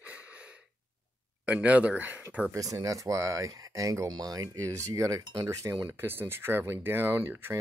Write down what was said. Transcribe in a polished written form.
Another purpose, and that's why I angle mine, is you got to understand when the piston's traveling down, your